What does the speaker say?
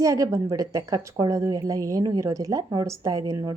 ಈಸಿಯಾಗೆ ಬಂದುಬಿಡುತ್ತೆ, ಕಚ್ಕೊಳ್ಳೋದು ಎಲ್ಲ ಏನೂ ಇರೋದಿಲ್ಲ. ನೋಡಿಸ್ತಾ ಇದ್ದೀನಿ ನೋಡಿ.